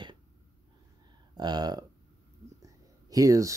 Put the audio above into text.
His